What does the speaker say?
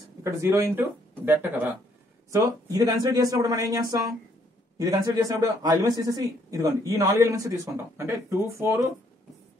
ఇక్కడ 0 into det కదా. So ఇది కన్సిడర్ చేసినప్పుడు మనం ఏం చేస్తాం? ఇది కన్సిడర్ చేసినప్పుడు ఆ ఎలిమెంట్స్ తీసేసి ఇదిగోండి ఈ నాలుగు ఎలిమెంట్స్ తీసుకుంటాం. అంటే 2 4.